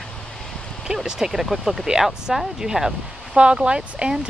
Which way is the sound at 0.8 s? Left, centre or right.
Centre.